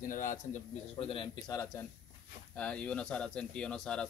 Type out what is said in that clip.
যিনারা আছেন, বিশেষ করে যারা এমপি স্যার আছেন, ইউএনও স্যার আছেন, টিএনও স্যার।